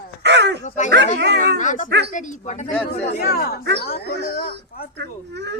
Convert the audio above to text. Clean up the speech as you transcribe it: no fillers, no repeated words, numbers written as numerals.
நான் தான் பொட்டடி பொட்டை. நான் சொன்னதுதான், பாத்துக்கோ.